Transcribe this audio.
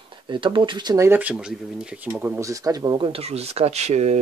To był oczywiście najlepszy możliwy wynik, jaki mogłem uzyskać, bo mogłem też uzyskać